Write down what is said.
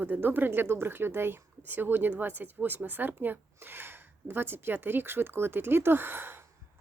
Буде добре для добрих людей. Сьогодні 28 серпня, 25 рік, швидко летить літо.